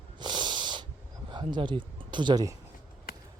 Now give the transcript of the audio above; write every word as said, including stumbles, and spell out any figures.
한 자리, 두 자리.